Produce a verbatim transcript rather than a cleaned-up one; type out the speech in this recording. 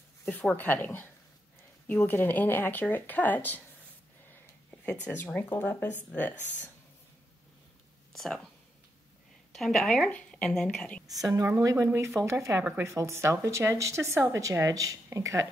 before cutting. You will get an inaccurate cut if it's as wrinkled up as this. So, time to iron and then cutting. So normally when we fold our fabric, we fold selvage edge to selvage edge and cut